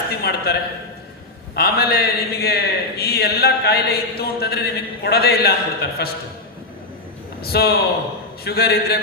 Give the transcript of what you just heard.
ಮಾಡ್ತಾರೆ. ಆಮೇಲೆ ನಿಮಗೆ ಈ ಎಲ್ಲ ಕಾಯಿಲೆ ಇತ್ತು ಅಂತಂದ್ರೆ ನಿಮಗೆ ಕೊಡೋದೇ ಇಲ್ಲ ಅಂದ್ಬಿಡ್ತಾರೆ first. So sugar ಇದ್ರೆ.